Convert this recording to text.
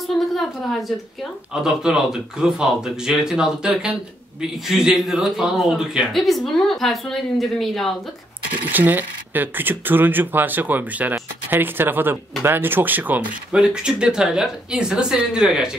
Son ne kadar para harcadık ya? Adaptör aldık, kılıf aldık, jelatin aldık derken bir 250 liralık falan olduk yani. Ve biz bunu personel indirimiyle aldık. İçine küçük turuncu parça koymuşlar. Her iki tarafa da bence çok şık olmuş. Böyle küçük detaylar insanı sevindiriyor gerçekten.